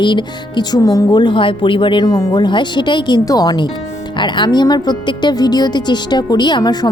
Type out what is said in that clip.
কিছু মঙ্গল হয়, পরিবারের মঙ্গল হয়, সেটাই কিন্তু অনেক। আর আমি আমার প্রত্যেকটা ভিডিওতে চেষ্টা করি আমার।